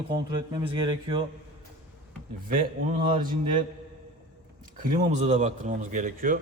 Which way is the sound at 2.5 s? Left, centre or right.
Right.